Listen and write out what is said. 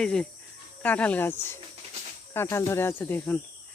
এই যে কাঁঠাল গাছ, কাঁঠাল ধরে আছে দেখুন।